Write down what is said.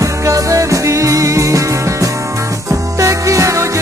De mí. Te quiero.